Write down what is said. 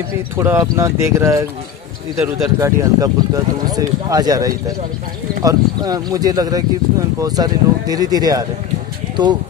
भी थोड़ा अपना देख रहा है इधर उधर, गाड़ी हल्का फुल्का दूर से आ जा रहा है इधर। और मुझे लग रहा है कि बहुत सारे लोग धीरे धीरे आ रहे हैं। तो।